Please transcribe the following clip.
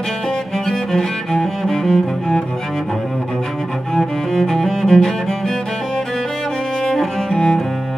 (no speech)